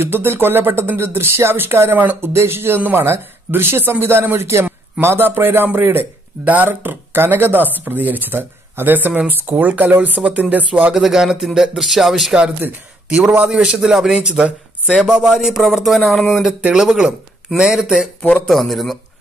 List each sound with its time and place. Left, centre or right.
0.0 s speech: right
1.9 s speech: right
2.2 s speech: right
6.4 s speech: right
6.7 s speech: right
10.9 s speech: centre
13.1 s a man's voice: right
13.5 s speech: centre
15.2 s a sound: centre
16.6 s speech: centre
16.9 s speech: centre
18.5 s a sound: centre